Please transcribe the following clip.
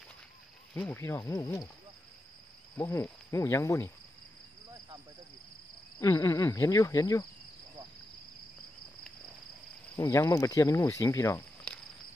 งูพี่น้อง งู งู บ่ฮู้ งูหยังบุนี่ เห็นอยู่ เห็นอยู่ งูหยัง เบิ่งบ่เทียมเป็นงูสิงพี่น้อง